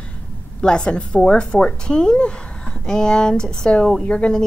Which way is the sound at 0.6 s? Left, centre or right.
Centre.